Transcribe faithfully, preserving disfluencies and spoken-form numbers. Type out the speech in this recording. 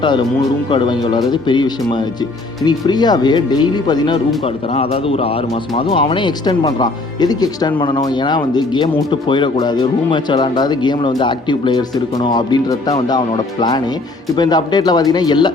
அதில் மூணு room card வாங்கி விளாட்றது பெரிய விஷயமா இருந்துச்சு. இன்னைக்கு ஃப்ரீயாகவே டெய்லி பார்த்தீங்கன்னா ரூம் கார்டு தரான். அதாவது ஒரு ஆறு மாதம். அதுவும் அவனே எக்ஸ்டெண்ட் பண்ணுறான். எதுக்கு எக்ஸ்டெண்ட் பண்ணணும்? ஏன்னா வந்து கேம் விட்டு போயிடக்கூடாது, ரூம் மேட்ச் விளாண்டாவது கேமில் வந்து ஆக்டிவ் பிளேயர்ஸ் இருக்கணும் அப்படின்றது தான் வந்து அவனோட பிளானு. இப்போ இந்த அப்டேட்டில் பார்த்தீங்கன்னா எல்லா.